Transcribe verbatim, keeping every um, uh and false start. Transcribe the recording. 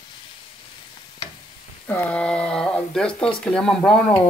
Uh, de estas que le llaman brown o.